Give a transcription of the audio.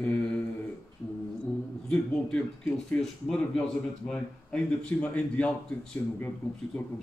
O Rodrigo Bontempo, que ele fez maravilhosamente bem, ainda por cima em diálogo, sendo um grande compositor, como